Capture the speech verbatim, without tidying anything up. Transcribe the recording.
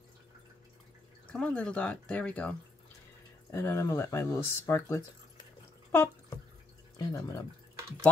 Come on, little dot. There we go. And then I'm gonna let my little sparklets pop. And I'm gonna